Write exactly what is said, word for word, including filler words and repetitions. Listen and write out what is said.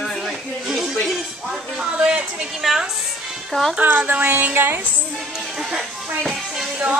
All the way up to Mickey Mouse. Go all the way in, guys. Right next time we go.